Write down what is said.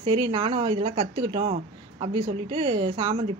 சரி நானும் இதெல்லாம் கற்றுக்கிட்டோம் அப்படின்னு சொல்லிட்டு சாமந்தி.